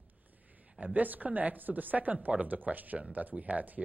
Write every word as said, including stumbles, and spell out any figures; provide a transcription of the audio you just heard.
And this connects to the second part of the question that we had here.